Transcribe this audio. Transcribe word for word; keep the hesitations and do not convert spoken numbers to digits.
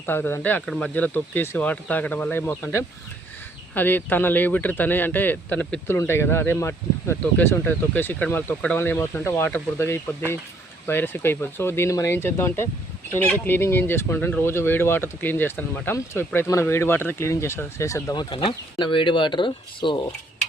తాగుతుంది. అంటే అక్కడ మధ్యలో తొక్కేసి వాటర్ తాగడం వల్ల ఏమవుతుందంటే అది తన లేబిటర్ తనే, అంటే తన పిత్తులు ఉంటాయి కదా, అదే మా తొక్కేసి ఉంటుంది. తొక్కేసి ఇక్కడ మళ్ళీ తొక్కడం వల్ల ఏమవుతుందంటే వాటర్ బురదగా అయిపోద్ది, వైరస్ ఎక్కువ అయిపోద్ది. సో దీన్ని మనం ఏం చేద్దాం అంటే నేనైతే క్లీనింగ్ ఏం చేసుకుంటాను, రోజు వేడి వాటర్తో క్లీన్ చేస్తాను అనమాట. సో ఇప్పుడైతే మనం వేడి వాటర్ క్లీనింగ్ చేసే చేసేద్దాం ఓకేనా. వేడి వాటర్. సో.